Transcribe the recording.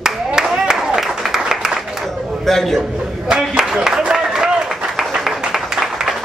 Thank you. Thank you, Joe.